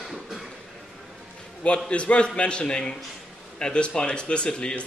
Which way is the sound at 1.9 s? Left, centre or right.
Left.